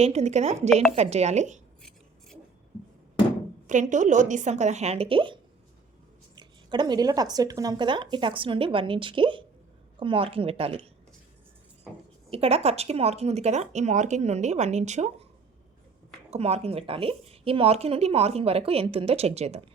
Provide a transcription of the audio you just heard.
Giant ఉంది కదా, giant cut చేయాలి. ఫ్రంట్ లోతు తీస్తాం కదా హ్యాండ్కి, ఇక్కడ మిడిల్లో టక్స్ పెట్టుకున్నాం కదా, ఈ టక్స్ నుండి 1 ఇంచ్కి ఒక మార్కింగ్ పెట్టాలి. ఇక్కడ ఖర్చుకి మార్కింగ్ ఉంది కదా, ఈ మార్కింగ్ నుండి 1 ఇంచు ఒక మార్కింగ్ పెట్టాలి. ఈ మార్కింగ్ నుండి ఈ మార్కింగ్ వరకు ఎంత ఉందో చెక్ చేద్దాం.